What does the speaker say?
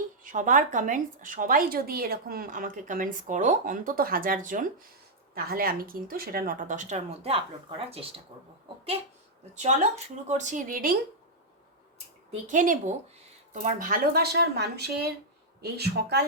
সবার কমেন্টস, সবাই যদি এরকম আমাকে কমেন্টস করো অন্তত 1000 জন, তাহলে আমি কিন্তু সেটা 9টা 10টার মধ্যে আপলোড করার চেষ্টা করব। ওকে, চলো শুরু করছি রিডিং। দেখে নেব তোমার ভালোবাসার মানুষের এই সকাল।